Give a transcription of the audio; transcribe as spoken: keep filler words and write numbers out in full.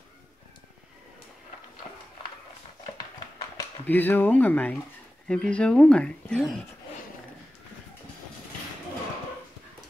Heb je zo honger, meid? Heb je zo honger? Ja.